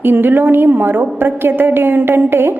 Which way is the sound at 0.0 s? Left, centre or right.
Right.